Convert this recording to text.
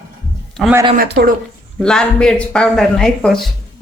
અમારામાં થોડુંક લાલ મિર્ચ પાવડર નાખ્યો છે.